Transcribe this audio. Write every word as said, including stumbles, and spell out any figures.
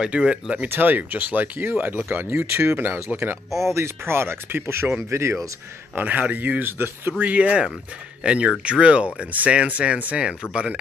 I do it? Let me tell you, just like you, I'd look on YouTube and I was looking at all these products, people showing videos on how to use the three M and your drill and sand, sand, sand for about an